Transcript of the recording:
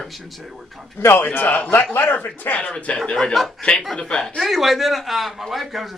I shouldn't say the word contract. No, it's a letter of intent. Letter of intent. There we go. Came through the fax. Anyway, then my wife comes.